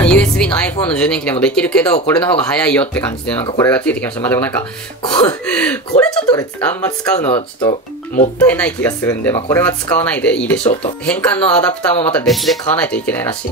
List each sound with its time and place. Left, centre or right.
0.0 s speech: centre
8.5 s speech: centre
10.6 s speech: centre
11.1 s speech: centre